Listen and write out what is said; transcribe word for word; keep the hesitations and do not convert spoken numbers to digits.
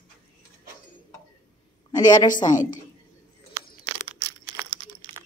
On the other side.